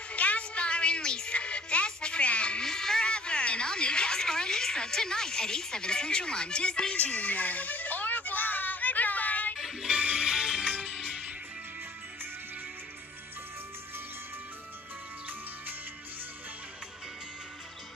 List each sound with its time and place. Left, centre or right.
0.1 s music: left
2.6 s music: centre
3.1 s a sound: left
7.0 s a sound: left
9.6 s music: centre
10.1 s music: right